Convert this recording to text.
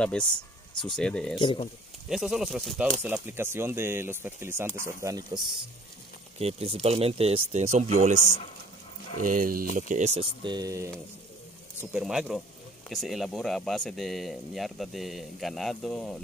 Vez sucede eso. Estos son los resultados de la aplicación de los fertilizantes orgánicos, que principalmente son bioles, lo que es Supermagro, que se elabora a base de mierda de ganado,